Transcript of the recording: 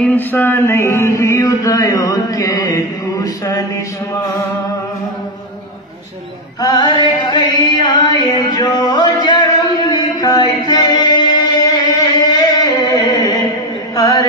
इंसान ही उदयो के कुशनिस्मा हर कई आए जो जरम दिखाई थे। हर।